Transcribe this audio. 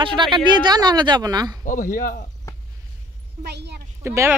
500 টাকা দিয়ে যাও, নাহলে যাবো না। ও ভাইয়া। তো।